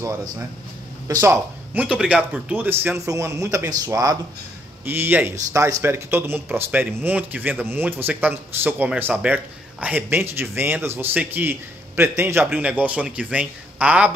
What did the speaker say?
Horas, né? Pessoal, muito obrigado por tudo. Esse ano foi um ano muito abençoado. E é isso, tá? Espero que todo mundo prospere muito, que venda muito. Você que está no seu comércio aberto, arrebente de vendas. Você que pretende abrir um negócio ano que vem, abra.